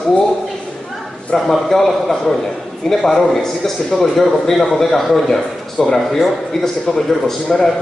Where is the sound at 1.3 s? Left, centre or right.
Centre.